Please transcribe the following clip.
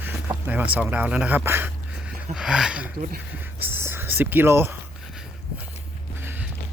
ได้มา2ดาวแล้วนะครับ 10 กิโล